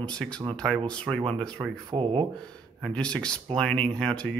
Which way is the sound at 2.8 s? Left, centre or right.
Centre.